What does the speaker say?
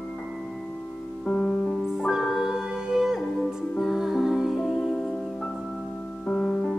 Silent night.